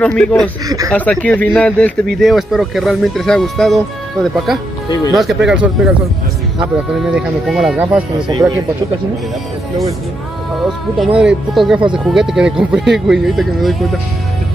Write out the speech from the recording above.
Amigos, hasta aquí el final de este video. Espero que realmente les haya gustado. ¿Dónde, para acá? Sí, güey. No, es que pega el sol, pega el sol. Ah, pero espérenme, déjame pongo las gafas que me compré aquí en Pachuca, ¿sí, no? Luego, oh, puta madre, putas gafas de juguete que me compré, güey, ahorita que me doy cuenta.